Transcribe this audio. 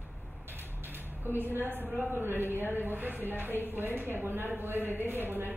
Comisionada, se aprueba por unanimidad de votos el acta INFOEM diagonal ORD diagonal.